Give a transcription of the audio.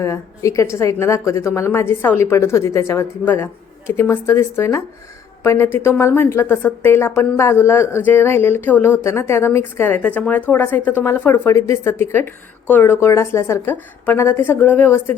बघा, इकडच्या साईडनं दाखवते तुम्हाला, माझी सावली पडत होती त्याच्यावरती. बघा किती मस्त दिसतोय ना. पण ते तुम्हाला म्हटलं तसं तेल आपण बाजूला जे राहिलेलं ठेवलं होतं ना, ते आता मिक्स करायचं. त्याच्यामुळे थोडासा इथं तुम्हाला फडफडीत दिसतं तिखट, कोरडं कोरडं असल्यासारखं. पण आता ते सगळं व्यवस्थित.